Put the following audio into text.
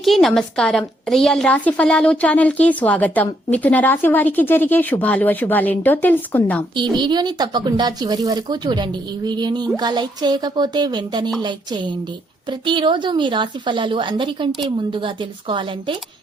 నమస్కారం. రియల్ రాశి ఫలాలు ఛానల్ కి స్వాగతం. మిథున రాశి వారికి జరిగే శుభాలు అశుభాలేంటో తెలుసుకుందాం. ఈ వీడియోని తప్పకుండా చివరి వరకు చూడండి. ఈ వీడియోని ఇంకా లైక్ చేయకపోతే వెంటనే లైక్ చేయండి. ప్రతిరోజు మీ రాశి ఫలాలు అందరికంటే ముందుగా తెలుసుకోవాలంటే